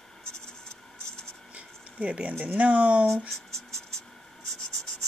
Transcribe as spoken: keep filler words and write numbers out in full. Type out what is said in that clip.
A little bit on the nose.